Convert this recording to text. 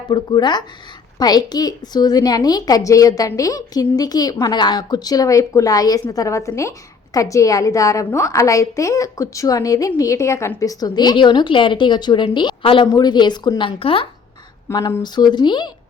అప్పుడు కూడా పైకి సూదిని అని కట్ చేయొద్దండి, కిందికి మన కుచ్చుల వైపుకు లాగేసిన తర్వాతనే కట్ చేయాలి దారంను. అలా అయితే కుచ్చు అనేది నీట్గా కనిపిస్తుంది. వీడియోను క్లారిటీగా చూడండి. అలా ముడి వేసుకున్నాక మనం సూదిని